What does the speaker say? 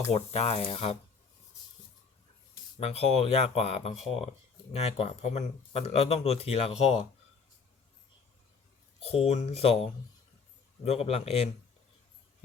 หดได้อะครับ บางข้อยากกว่า บางข้อง่ายกว่า เพราะมันเราต้องดูทีละข้อ คูณ2ยกกำลัง n.